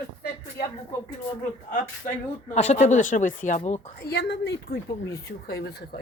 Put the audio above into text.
Це то яблуко кинула в рот абсолютно. А що ти будеш робити з яблук? Я над ниткою повісю, хай висихає.